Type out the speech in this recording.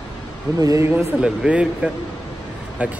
Bueno, ya llegamos a la alberca. Aquí.